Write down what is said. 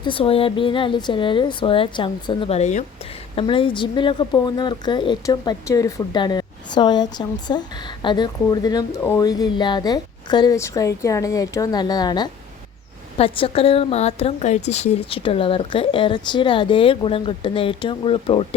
ഇത് സോയാബീൻ അല്ലെങ്കിൽ ചിലർ സോയാ ചങ്ക്സ് എന്ന് പറയും. നമ്മൾ ഈ ജിമ്മിലൊക്കെ പോകുന്നവർക്ക് ഏറ്റവും പറ്റിയ ഒരു ഫുഡാണ് സോയാ ചങ്ക്സ്. അത് കൂടുതലും ഓയിലില്ലാതെ കറി വെച്ച് കഴിക്കുകയാണെങ്കിൽ ഏറ്റവും നല്ലതാണ്. പച്ചക്കറികൾ മാത്രം കഴിച്ച് ശീലിച്ചിട്ടുള്ളവർക്ക് ഇറച്ചിയുടെ അതേ ഗുണം കിട്ടുന്ന ഏറ്റവും കൂടുതൽ പ്രോട്ടീൻ.